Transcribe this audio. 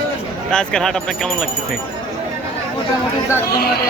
তা আজকের হাট আপনার কেমন লাগতেছে? মোটামুটি।